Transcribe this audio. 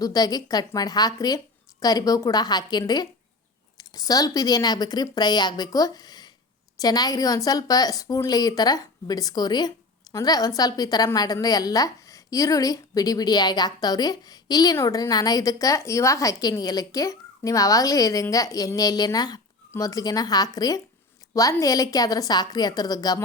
ಉದ್ದಾಗಿ cut ಮಾಡಿ ಹಾಕ್ರಿ. ಕರಿಬೇವು ಕೂಡ ಹಾಕೇನ್ರಿ. ಸ್ವಲ್ಪ ಇದೇನಾಗ್ಬೇಕು ರೀ, ಫ್ರೈ ಆಗಬೇಕು ಚೆನ್ನಾಗಿ ರೀ. ಒಂದು ಸ್ವಲ್ಪ ಸ್ಪೂನ್ಲೆ ಈ ಥರ ಬಿಡಿಸ್ಕೋರಿ. ಅಂದ್ರೆ ಒಂದು ಸ್ವಲ್ಪ ಈ ಥರ ಮಾಡಂದ್ರೆ ಎಲ್ಲ ಈರುಳ್ಳಿ ಬಿಡಿ ಬಿಡಿಯಾಗಿ ಆಗ್ತಾವ್ರಿ. ಇಲ್ಲಿ ನೋಡ್ರಿ, ನಾನು ಇದಕ್ಕೆ ಇವಾಗ ಹಾಕೇನಿ ಏಲಕ್ಕಿ. ನೀವು ಆವಾಗಲೇ ಹೇಳ್ದಂಗೆ ಎಣ್ಣೆಯಲ್ಲೇನ ಮೊದ್ಲಿಗೆನ ಹಾಕ್ರಿ. ಒಂದು ಏಲಕ್ಕಿ ಆದ್ರೆ ಸಾಕ್ರಿ, ಅದ್ರದ್ದು ಘಮ.